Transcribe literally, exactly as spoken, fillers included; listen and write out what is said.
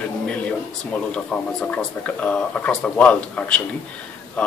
Million smallholder farmers across the, uh, across the world, actually.